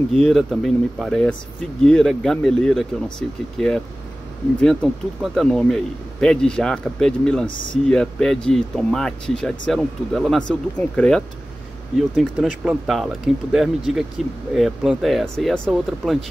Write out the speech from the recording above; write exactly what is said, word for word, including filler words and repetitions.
Mangueira também não me parece, figueira, gameleira, que eu não sei o que que é. Inventam tudo quanto é nome aí. Pé de jaca, pé de melancia, pé de tomate, já disseram tudo. Ela nasceu do concreto e eu tenho que transplantá-la. Quem puder me diga que é, planta é essa. E essa outra plantinha.